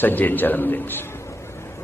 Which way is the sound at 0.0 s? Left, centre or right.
Left.